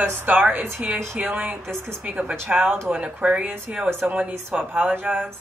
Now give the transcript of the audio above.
The Star is here, healing. This could speak of a child or an Aquarius here, or someone needs to apologize.